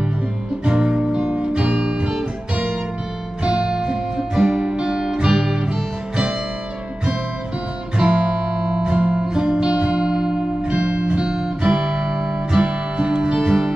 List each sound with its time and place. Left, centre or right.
0.7 s music: centre
3.4 s music: right
8.0 s music: right